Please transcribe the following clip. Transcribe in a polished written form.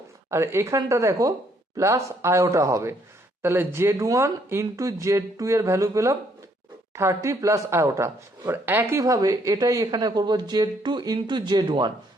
আর এখানটা দেখো plus iota হবে। তাহলে Z1 into Z2 এর ভ্যালু পেলাম 30 প্লাস আয়োটা। এবার একইভাবে এটাই এখানে করবো, Z2 into Z1।